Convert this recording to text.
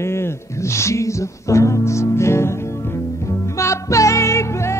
'Cause she's a fox, Dad. My baby.